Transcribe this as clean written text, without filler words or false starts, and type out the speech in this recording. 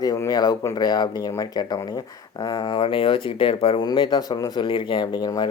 உண்மையாக லவ் பண்ணுறியா அப்படிங்கிற மாதிரி கேட்டவொடனே உடனே யோசிச்சுக்கிட்டே இருப்பார். உண்மையை தான் சொல்லணும்னு சொல்லியிருக்கேன் அப்படிங்கிற மாதிரி.